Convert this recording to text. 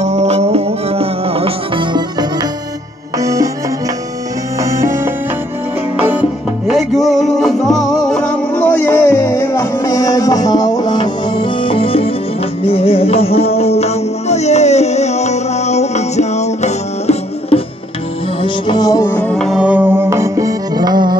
Ey gulzorам моє لحمی بحالم، لحمی بحالم موی آرام جانم.